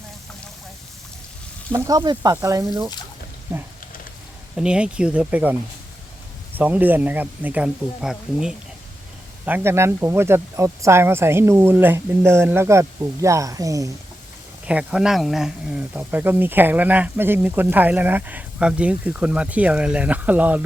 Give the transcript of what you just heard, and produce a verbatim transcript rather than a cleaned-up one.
มันเข้าไปปักอะไรไม่รู้นะวันนี้ให้คิวเธอไปก่อนสองเดือนนะครับ ในการปลูกผักตรงนี้ หลังจากนั้นผมก็จะเอาทรายมาใส่ให้นูนเลยเป็นเนินแล้วก็ปลูกหญ้าให้แขกเขานั่งนะเออต่อไปก็มีแขกแล้วนะ ไม่ใช่มีคนไทยแล้วนะ ความจริงก็คือคนมาเที่ยวนั่นแหละเนาะรอ